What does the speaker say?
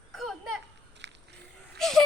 കൊന്ന്.